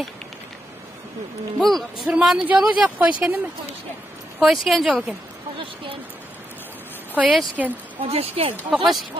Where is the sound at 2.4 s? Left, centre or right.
Centre.